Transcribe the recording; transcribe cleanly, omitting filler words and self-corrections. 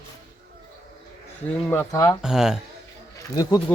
শিং মাথা। হ্যাঁ। নিখুঁত।